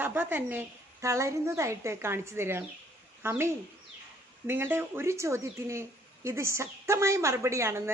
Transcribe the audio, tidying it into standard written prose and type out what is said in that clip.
സഭ തന്നെ തളരുന്നതായിട്ട് കാണിച്ചു തരാം. ആമേൻ. നിങ്ങളുടെ ഒരു ചോദ്യത്തിന് ഇത് ശക്തമായ മറുപടിയാണെന്ന്.